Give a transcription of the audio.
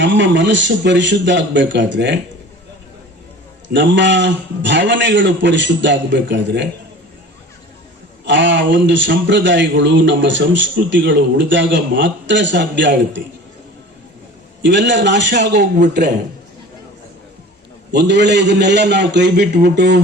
ನಮ್ಮ ಮನಸ್ಸು ಪರಿಶುದ್ಧ ಆಗಬೇಕಾದ್ರೆ, ನಮ್ಮ ಭಾವನೆಗಳು ಪರಿಶುದ್ಧ ಆಗಬೇಕಾದ್ರೆ, ಆ ಒಂದು ಸಂಪ್ರದಾಯಗಳು, ನಮ್ಮ ಸಂಸ್ಕೃತಿಗಳು ಉಳಿದಾಗ ಮಾತ್ರ ಸಾಧ್ಯ ಆಗುತ್ತೆ. ಇವೆಲ್ಲ ನಾಶ ಆಗೋಗ್ಬಿಟ್ರೆ, ಒಂದು ವೇಳೆ ಇದನ್ನೆಲ್ಲ ನಾವು ಕೈ ಬಿಟ್ಬಿಟ್ಟು.